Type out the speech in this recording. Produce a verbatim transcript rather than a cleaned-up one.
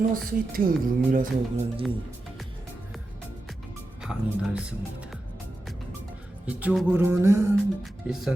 스위트 룸이라서 그런지 방이 넓습니다. 이쪽으로는 일산.